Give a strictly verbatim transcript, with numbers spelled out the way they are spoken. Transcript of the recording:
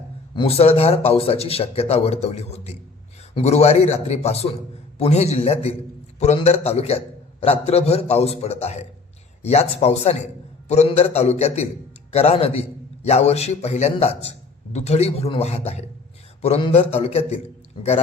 मुसळधार पावसाची शक्यता वर्तवली होती. गुरुवारी रात्रीपासून पुणे जिल्ह्यातील पुरंदर तालुक्यात रात्रभर पाऊस पडत आहे. याच पावसाने पुरंदर तालुक्यातील कऱ्हा नदी यावर्षी पहिल्यांदाच दुथडी भरून वाहत आहे. पुरंदर तालुक्यातील गरा.